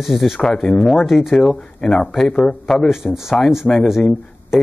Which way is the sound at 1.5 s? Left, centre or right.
Centre.